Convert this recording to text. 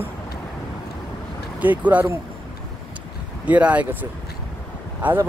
केही कुराहरू लिएर आएको छु। आज।